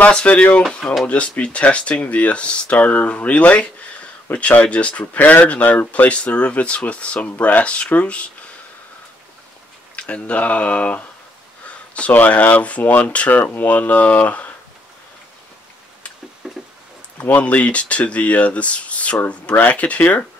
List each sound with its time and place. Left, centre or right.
0.0 s speech: left
9.9 s speech: left
11.6 s a sound: left
12.1 s speech: left
16.4 s a sound: centre
17.2 s speech: left